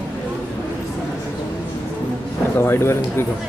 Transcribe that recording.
इसका white balance दिखाओ।